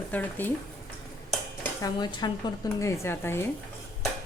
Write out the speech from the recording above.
तडती, त्यामुळे छान परतून घ्यायचं आता हे.